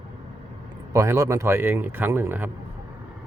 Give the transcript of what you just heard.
ปล่อยให้รถมันถอยเองอีกครั้งหนึ่งนะครับ